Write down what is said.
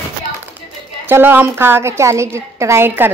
चलो, हम खा के चैलेंज ट्राई कर।